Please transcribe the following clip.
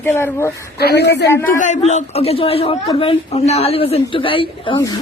পারবো। আলী হোসেন টুকাই ব্লগ, ওকে সবাই সাপোর্ট করবেন। না, আলী হোসেন টুকাই।